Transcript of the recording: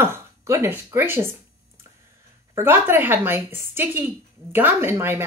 Oh, goodness gracious. Forgot that I had my sticky gum in my